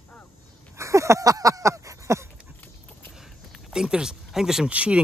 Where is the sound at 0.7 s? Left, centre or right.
Right.